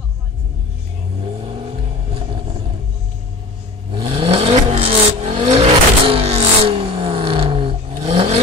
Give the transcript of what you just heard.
(no speech)